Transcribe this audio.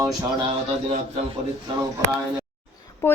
শরণাগত দিনাত্রং পরিত্রাণ পরায়ণ।